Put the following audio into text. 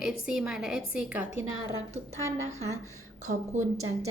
FC ใหม่และ FC เก่าที่น่ารักทุกท่านนะคะ ขอบคุณจากใจ